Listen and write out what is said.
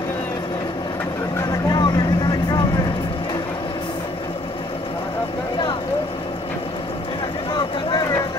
Quítale el cable, quítale el cable. Mira, quita los cateros.